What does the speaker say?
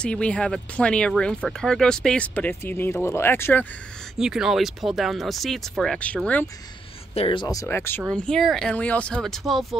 See, we have plenty of room for cargo space, but if you need a little extra, you can always pull down those seats for extra room. There's also extra room here, and we also have a 12-volt.